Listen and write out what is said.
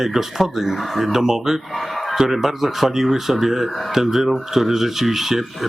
Gospodyń domowych, które bardzo chwaliły sobie ten wyrób, który rzeczywiście